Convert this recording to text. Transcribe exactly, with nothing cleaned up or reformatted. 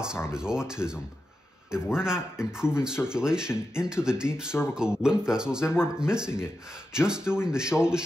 Alzheimer's, autism. If we're not improving circulation into the deep cervical lymph vessels, then we're missing it. Just doing the shoulder